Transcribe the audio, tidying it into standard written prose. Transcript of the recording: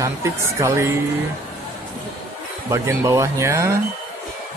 Cantik sekali bagian bawahnya.